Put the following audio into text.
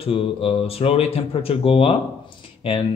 To slowly temperature go up, and